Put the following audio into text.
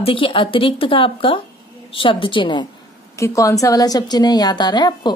देखिए अतिरिक्त का आपका शब्द चिन्ह है कि कौन सा वाला शब्द चिन्ह है, याद आ रहा है आपको?